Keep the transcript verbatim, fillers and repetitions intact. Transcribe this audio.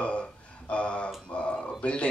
Building.